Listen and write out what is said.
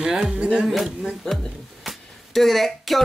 というわけで今日。